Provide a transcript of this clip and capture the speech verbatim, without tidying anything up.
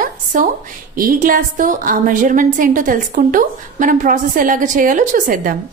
So ఈ గ్లాస్తో ఆ మెజర్మెంట్స్ ఏంటో తెలుసుకుంటూ మనం ప్రాసెస్ ఎలాగ చేయాలో చూసేద్దాం.